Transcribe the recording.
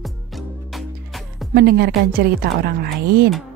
Mendengarkan cerita orang lain.